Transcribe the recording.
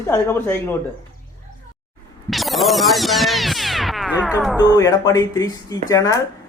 அதுக்கப்புறம் cycle ஓட்டு. Hello hi friends, welcome to Edappadi 360 channel.